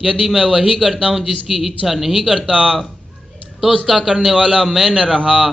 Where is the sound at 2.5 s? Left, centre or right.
Right.